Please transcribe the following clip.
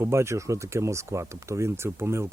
Побачив, що таке Москва. Тобто він цю помилку.